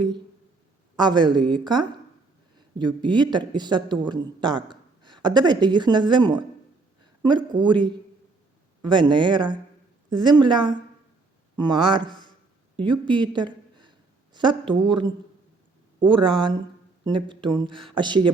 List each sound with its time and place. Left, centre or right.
1.0 s a woman's voice: centre
7.0 s a sound: centre
7.6 s a woman's voice: centre